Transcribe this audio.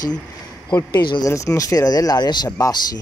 Col peso dell'atmosfera dell'aria si abbassi.